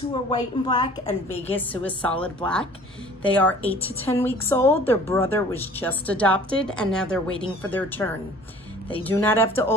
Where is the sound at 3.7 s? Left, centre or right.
Centre.